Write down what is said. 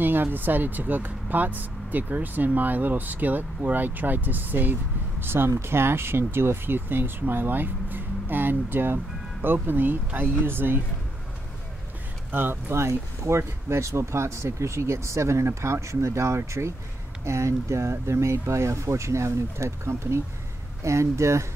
I've decided to cook Potstickers in my little skillet where I tried to save some cash and do a few things for my life. And openly, I usually buy pork vegetable Potstickers. You get 7 in a pouch from the Dollar Tree, and they're made by a Fortune Avenue type company. And